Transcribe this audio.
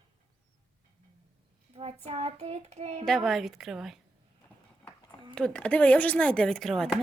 20 відкриємо. Давай, відкривай. Тут, а диви, я вже знаю, де відкривати.